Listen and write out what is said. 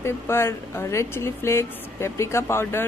Pepper, red chilli flakes, paprika powder.